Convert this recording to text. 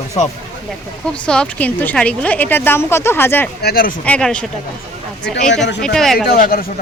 Soft. দেখো খুব soft কিন্তু শাড়িগুলো। এটার দাম কত? 1000 1100। 1100 টাকা। আচ্ছা, এটাও 1100। এটাও 1100।